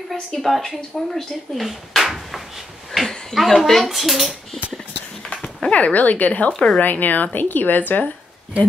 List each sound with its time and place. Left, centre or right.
0.1 s speech: centre
2.9 s a sound: centre
3.3 s speech: centre
5.3 s dog: centre
5.7 s a woman's voice: left